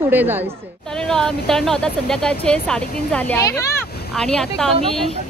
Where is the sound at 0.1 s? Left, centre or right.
Centre.